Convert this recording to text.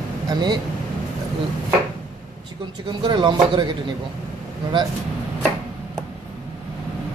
আমি চিকন চিকন করে লম্বা করে কেটে নিব। আপনারা।